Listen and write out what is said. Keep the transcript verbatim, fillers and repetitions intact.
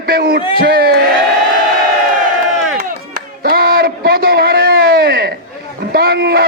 উঠছে। তার পদভারে বাংলা।